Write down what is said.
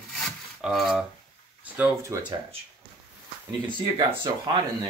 stove to attach. And you can see it got so hot in there.